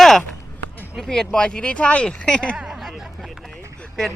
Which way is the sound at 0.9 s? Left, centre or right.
Centre.